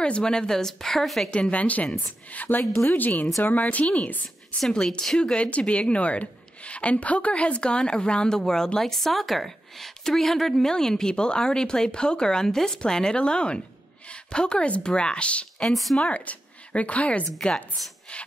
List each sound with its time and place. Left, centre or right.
0.0 s a woman's voice: left; by 1.3 s centre
1.3 s speech: left
4.6 s a woman's voice: centre; by 15.4 s left
15.7 s speech: centre
16.0 s speech: left
17.4 s a woman's voice: centre
18.1 s music: left